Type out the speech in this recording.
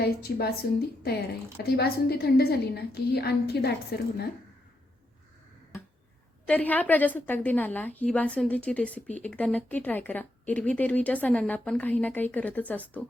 ची बासुंदी तयार आहे. आता ही बासुंदी थंड झाली ना की ही आणखी दाटसर होणार. तर ह्या प्रजासत्ताक दिनाला ही बासुंदीची रेसिपी एकदा नक्की ट्राय करा. एरवी तेरवीच्या सणांना आपण काही ना काही करतच असतो.